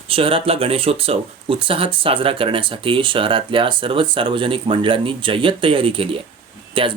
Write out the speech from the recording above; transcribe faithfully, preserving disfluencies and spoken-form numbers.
शहरातला गणेशोत्सव उत्साहात साजरा करण्यासाठी शहरातल्या सर्वच सार्वजनिक मंडळांनी जय्यत तयारी केली आहे. त्याच.